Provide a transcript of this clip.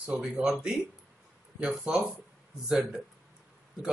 So we got the f of z. Because